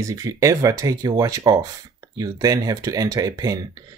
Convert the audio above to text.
If you ever take your watch off, you then have to enter a PIN.